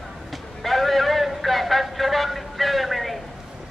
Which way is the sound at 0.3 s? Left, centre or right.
Centre.